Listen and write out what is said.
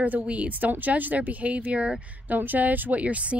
The weeds. Don't judge their behavior. Don't judge what you're seeing.